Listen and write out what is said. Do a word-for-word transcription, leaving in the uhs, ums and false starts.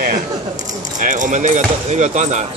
哎，我们那个那个段的。